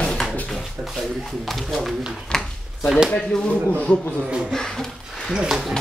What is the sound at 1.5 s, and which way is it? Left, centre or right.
Speech, centre.